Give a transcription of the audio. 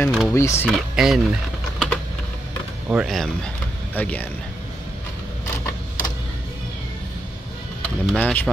And will we see N or M again? The Matchbox.